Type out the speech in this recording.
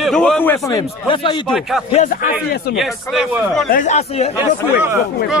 Don't walk away from him. That's what you do. He has to answer yes or no. Yes, they were. He has to answer yes. Walk away. Walk away.